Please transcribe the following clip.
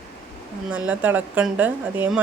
നല്ല തിളക്കമുണ്ട്. അധികം.